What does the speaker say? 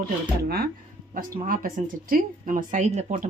போட்டு எடுத்துடலாம். ஃபஸ்ட் மாவு பிசைஞ்சிட்டு நம்ம சைடில் போட்ட.